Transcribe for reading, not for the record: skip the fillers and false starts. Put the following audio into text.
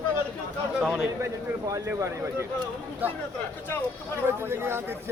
അസ്സലാമു അലൈക്കും.